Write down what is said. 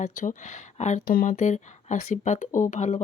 আছো। আর তোমাদের আশীর্বাদ ও ভালোবাসা।